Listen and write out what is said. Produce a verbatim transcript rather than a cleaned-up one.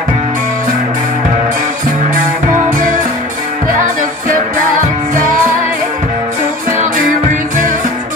Moment that I step outside, so many reasons.